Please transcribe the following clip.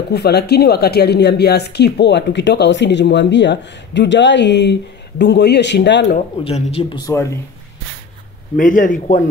Kufa, lakini wakati aliniambia asikii poa, tukitoka hosi nilimwambia juu hujawahi dungo hiyo shindano. Hujanijibu swali. Mary alikuwa.